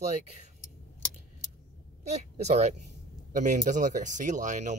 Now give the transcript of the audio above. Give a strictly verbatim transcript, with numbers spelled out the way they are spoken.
Like, eh, it's all right. I mean, it doesn't look like a sea lion no.